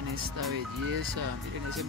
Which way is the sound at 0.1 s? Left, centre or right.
Right.